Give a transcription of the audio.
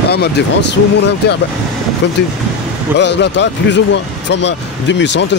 اما ال défense أمورها تعبه، فهمتي؟ L'attaque plus ou moins، فما demi-centre.